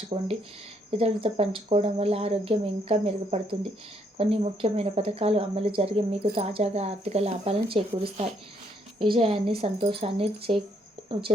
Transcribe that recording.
పంచుకోండి. ఇతరులతో పంచుకోవడం వల్ల ఆరోగ్యం ఇంకా మెరుగుపడుతుంది. కొన్ని ముఖ్యమైన పథకాలు అమలు జరిగి మీకు తాజాగా ఆర్థిక లాభాలను చేకూరుస్తాయి. విజయాన్ని, సంతోషాన్ని.